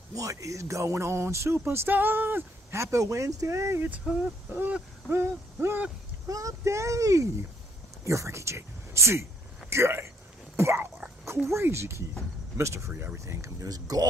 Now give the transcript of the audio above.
What is going on, superstars? Happy Wednesday. It's hump day. You're Frankie J. C. K. Power. Crazy Keith. Mr. Free Everything coming to his goal.